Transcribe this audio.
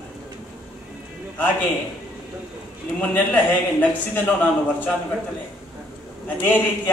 ಹಾಗೆ ನಿಮ್ಮನ್ನೆಲ್ಲ ಹೇಗೆ ನಗಿಸಿದನೋ ನಾನು ವರ್ಷಾನುಗಟ್ಟಲೆ, ಅದೇ ರೀತಿ.